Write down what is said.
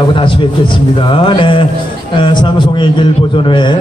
하고 다시 뵙겠습니다. 네, 삼송의 길 보존회.